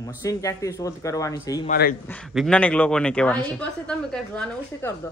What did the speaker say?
Machine ક્યાંથી શોધ કરવાની છે એ મારે વૈજ્ઞાનિક લોકોને કહેવાનું છે. પછી તમે કહેજો, આને ઓછી કર દો.